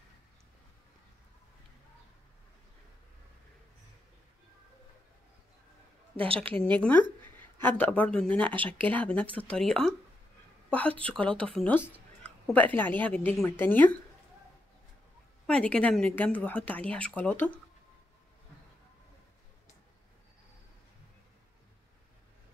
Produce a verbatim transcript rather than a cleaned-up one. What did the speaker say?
ده شكل النجمة. هبدأ برضو ان أنا اشكلها بنفس الطريقة، بحط شوكولاتة في النص وبقفل عليها بالنجمة التانية، وبعد كده من الجنب بحط عليها شوكولاتة.